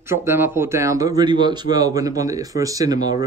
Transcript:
Drop them up or down, but really works well when for a cinema room.